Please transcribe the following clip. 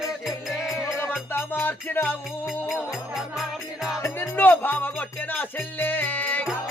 ముఖమంతా మార్చినావు, నిన్ను భావ కొట్టినా చెల్లే.